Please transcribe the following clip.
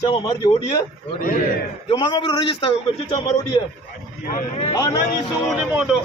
Chama mar jo ODM. Joma ng'o biro register obed jo chama mar ODM. An anyisou ni mondo.